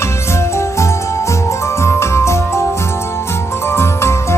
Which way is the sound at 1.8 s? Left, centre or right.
Left.